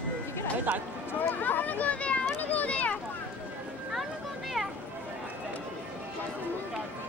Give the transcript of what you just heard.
I wanna go there. I wanna go there. I wanna go there.